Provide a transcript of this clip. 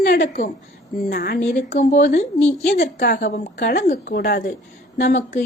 நடக்கும். நான் இருக்கும்போது நீ எதற்காகவும் கலங்கக்கூடாது. நமக்கு